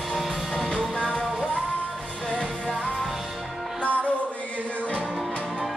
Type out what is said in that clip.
No matter what I say, I'm not over you.